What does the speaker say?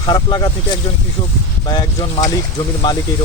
খারাপ লাগা থেকে একজন কৃষক বা একজন মালিক, জমির মালিক।